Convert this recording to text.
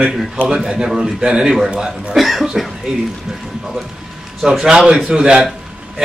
Republic. I'd never really been anywhere in Latin America except in Haiti and the Dominican Republic. So traveling through that